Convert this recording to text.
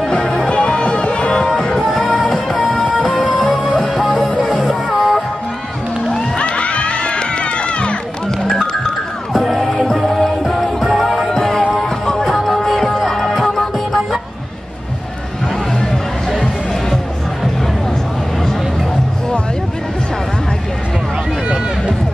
哇，要被那个小男孩给。